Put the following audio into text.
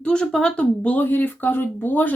Дуже багато блогерів кажуть: "Боже,